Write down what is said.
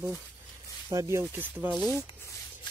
Был побелки стволов.